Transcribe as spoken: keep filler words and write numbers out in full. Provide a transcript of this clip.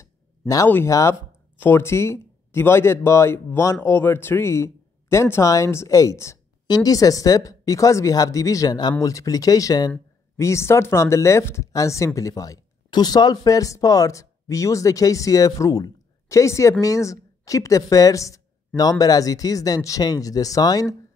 Now we have forty divided by one over three, then times eight. In this step, because we have division and multiplication, we start from the left and simplify. To solve first part, we use the K C F rule. K C F means keep the first number as it is, then change the sign.